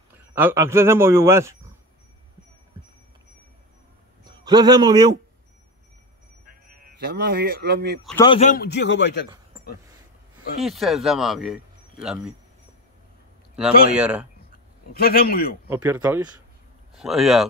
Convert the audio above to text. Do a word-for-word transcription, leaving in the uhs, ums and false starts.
A, a kto zamówił was? Kto zamówił? Zamawia dla mnie. Kto zamówił? Cicho, Wojtek. Pizzę zamawiaj dla mnie. Dla Kto? Majera. Kto zamówił? Opierdolisz? A jak?